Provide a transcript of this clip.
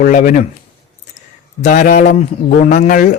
ഉള്ളവനും ധാരാളം ഗുണങ്ങൾ